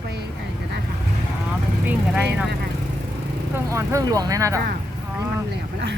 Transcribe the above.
ไปอะไรก็ได้ค่ะ อ๋อ เป็นปิ้งก็ได้เนาะ ค่ะ เผิ้งอ่อนเผิ้งหลวงเนี่ยนะเจ้า จ้า อันนี้มันแหลวไปแล้ว